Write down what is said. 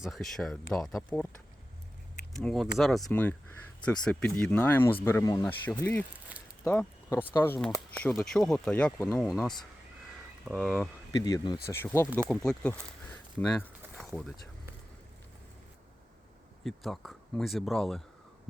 Захищають датапорт. От, зараз ми це все під'єднаємо, зберемо на щоглі та розкажемо, що до чого та як воно у нас під'єднується. Щогла до комплекту не входить. І так, ми зібрали.